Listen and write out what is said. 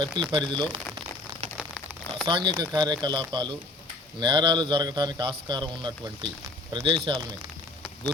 Circle పరిధిలో అసాంఘిక కార్యకలాపాలు, నేరాలు జరగటానికి ఆస్కారం ఉన్నటువంటి ప్రదేశాలని.